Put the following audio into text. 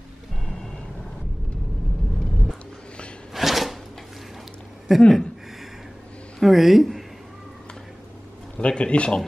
Oké. Lekker is al.